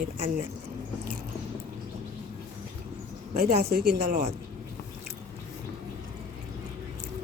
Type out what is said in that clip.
อันน่ะ ไว้ดาซื้อกินตลอด